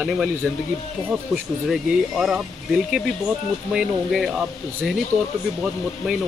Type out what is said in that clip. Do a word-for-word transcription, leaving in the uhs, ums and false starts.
आने वाली ज़िंदगी बहुत खुश गुजरेगी और आप दिल के भी बहुत मुतमईन होंगे, आप ज़हनी तौर पे भी बहुत मुतमईन।